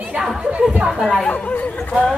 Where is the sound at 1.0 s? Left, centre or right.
Centre.